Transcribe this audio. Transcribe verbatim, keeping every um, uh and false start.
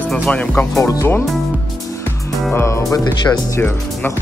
С названием Comfort Zone. В этой части находится